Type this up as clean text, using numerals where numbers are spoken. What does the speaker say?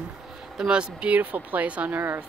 The most beautiful place on earth.